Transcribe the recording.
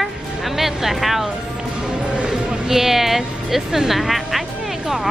I'm at the house. Yes, it's in the house. I can't go.